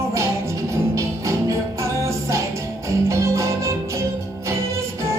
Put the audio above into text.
Right, you're out of sight. And the way that you is.